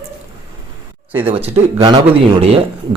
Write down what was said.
so இதை வச்சுட்டு கணபதியினுடைய